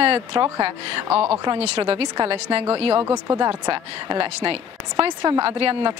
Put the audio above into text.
Trochę o ochronie środowiska leśnego i o gospodarce leśnej. Z Państwem Adrianna.